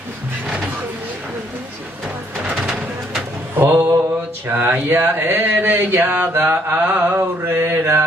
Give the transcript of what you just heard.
Otsaila ere jada aurrera.